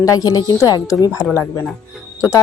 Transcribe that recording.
খেলে কিন্তু একদমই ভালো লাগবে না। তো।